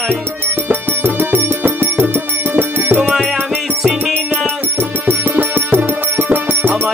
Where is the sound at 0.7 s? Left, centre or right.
Right.